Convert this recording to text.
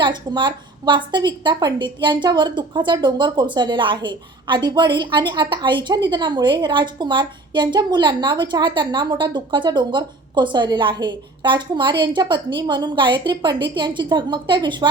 राजकुमार वास्तविकता पंडित यांच्यावर दुःखाचा डोंगर कोसळलेला आहे. आधी वडील आणि आता आईच्या निधनामुळे राजकुमार यांच्या मुलांना व चाहत्यांना मोठा दुःखाचा डोंगर कोसळलेला आहे. राजकुमार यांच्या पत्नी म्हणून गायत्री पंडित यांची झगमगत्या विश्वात.